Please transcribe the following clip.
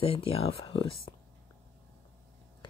Said the Elf host.